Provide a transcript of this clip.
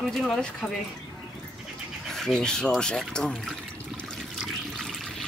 20 জন মানুষ খাবে। ফ্রেশ রস একদম।